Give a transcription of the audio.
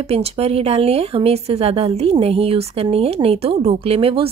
pinch पर ही डालनी है, हमें इससे ज़्यादा हल्दी नहीं यूज़ करनी है, नहीं तो ढोकले में वो